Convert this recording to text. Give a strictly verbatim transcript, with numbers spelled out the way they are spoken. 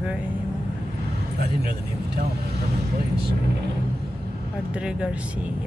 Anymore. I didn't know the name of the town, but I remember the place. Padre Garcia.